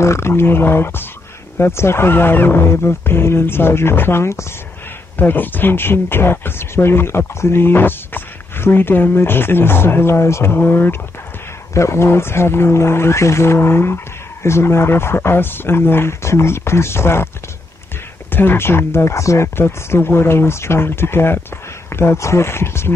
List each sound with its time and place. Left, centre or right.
0.0 s speech: left
5.1 s speech: left
11.7 s speech: left
18.3 s speech: left